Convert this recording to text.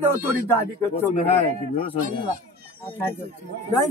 तोरी दादी के। होश में है कि बेहोश हो गया? नहीं।